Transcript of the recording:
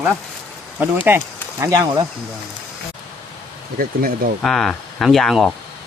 แล้ว มาดูใกล้ๆน้ำยางออกแล้ว น้ำยางออก